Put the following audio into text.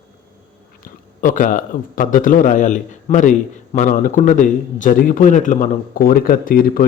ఒక పద్ధతిలో రాయాలి. మరి మనం అనుకున్నది జరిగిపోయినట్లు, మనం కోరిక తీరిపోయి.